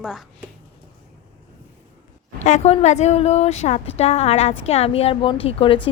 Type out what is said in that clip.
বাহ। এখন বাজে হলো 7টা, আর আজকে আমি আর বোন ঠিক করেছি।